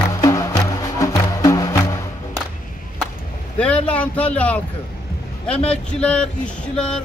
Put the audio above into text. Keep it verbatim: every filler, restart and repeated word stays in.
Değerli Antalya halkı, emekçiler, işçiler,